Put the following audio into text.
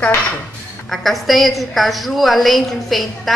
Caju. A castanha de caju, além de enfeitar